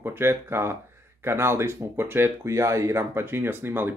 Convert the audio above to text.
Početka kanal gdje smo u početku ja i Rampađinjo snimali.